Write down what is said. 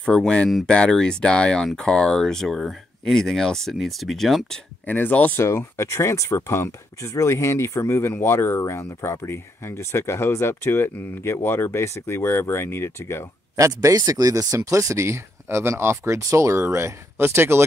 for when batteries die on cars or anything else that needs to be jumped, and is also a transfer pump, which is really handy for moving water around the property. I can just hook a hose up to it and get water basically wherever I need it to go. That's basically the simplicity of an off-grid solar array. Let's take a look.